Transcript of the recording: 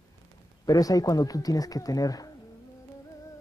Pero es ahí cuando tú tienes que tener.